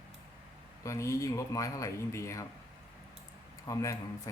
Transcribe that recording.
ตัวนี้ยิ่งลบน้อยเท่าไหร่ยิ่งดีครับ ความแรงของสัญ